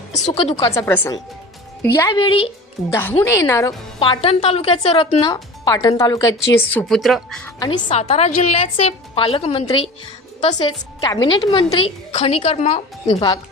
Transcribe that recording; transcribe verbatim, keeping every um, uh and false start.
सुखदुःखाचा प्रसंग यावेळी धावून येणारं पाटण तालुक्याचं रत्न, पाटण तालुक्याचे सुपुत्र आणि सातारा जिल्ह्याचे पालकमंत्री तसेच कॅबिनेट मंत्री, खनिकर्म विभाग.